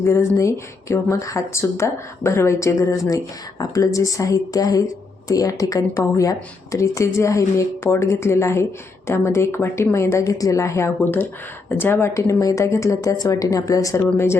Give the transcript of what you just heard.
गरज नाही किंवा मग हातसुद्धा भरवायची गरज नाही. आपलं जे साहित्य आहे ते या ठिकाणी पाहूया. तर इथे जे आहे मी एक पॉट घेतलेला आहे, त्यामध्ये एक वाटी मैदा घेतलेला आहे. अगोदर ज्या वाटीने मैदा घेतला त्याच वाटीने आपल्याला सर्व मेजर.